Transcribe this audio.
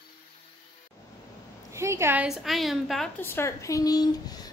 Hey guys, I am about to start painting.